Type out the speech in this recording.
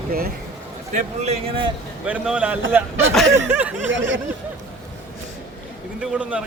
മറ്റേ പുള്ളി ഇങ്ങനെ വരുന്ന പോലെ അല്ല. ഇതിന്റെ കൂടെ ഒന്ന്.